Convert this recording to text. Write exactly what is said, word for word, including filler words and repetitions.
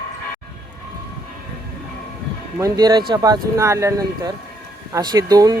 मंदिराच्या बाजूने आल्यानंतर असे दोन.